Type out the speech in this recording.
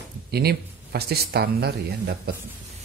Ini pasti standar ya, dapat.